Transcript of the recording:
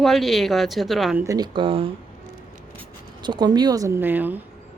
관리가 제대로 안 되니까 조금 미워졌네요.